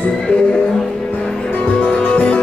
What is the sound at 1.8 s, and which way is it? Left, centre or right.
Music, left.